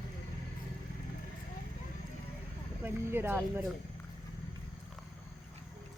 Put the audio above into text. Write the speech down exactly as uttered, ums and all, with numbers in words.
വലിയൊരു ആൽമരം.